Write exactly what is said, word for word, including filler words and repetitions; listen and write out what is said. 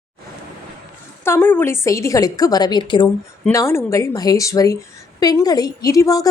தமிழ் ஒளி செய்திகளுக்கு வரவேற்கிறோம். நான் உங்கள் மகேஸ்வரி. பெண்களை இழிவாக.